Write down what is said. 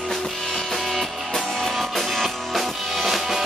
(no speech)